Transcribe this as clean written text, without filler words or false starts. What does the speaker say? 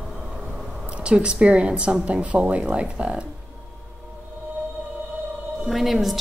To experience something fully like that. My name is